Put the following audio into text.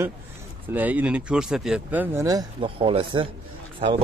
Sizlarga ilinib ko'rsatyapman. Mana, xudo xolasa. Savdo.